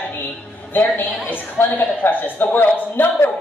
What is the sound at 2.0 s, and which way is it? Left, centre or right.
A man's voice, left.